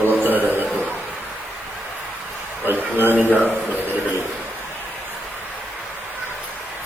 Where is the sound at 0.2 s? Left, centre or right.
Right.